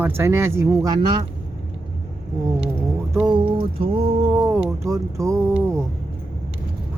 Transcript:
อดไสแน่สิฮู้กันเนาะ โอ้โตโท ทนโท